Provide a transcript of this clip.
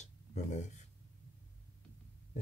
Remove.